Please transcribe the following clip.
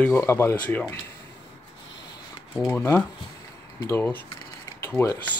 Apareció. 1, 2, 3.